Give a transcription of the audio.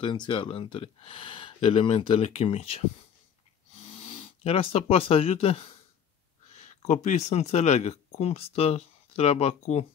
Potențială între elementele chimice. Iar asta poate să ajute copiii să înțeleagă cum stă treaba cu